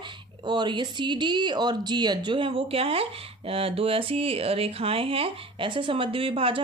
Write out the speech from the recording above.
और ये CD और GH जो है वो क्या है, दो ऐसी रेखाएं हैं, ऐसे समद्विभाजक।